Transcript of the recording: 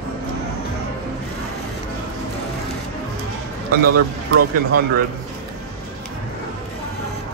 Another broken 100.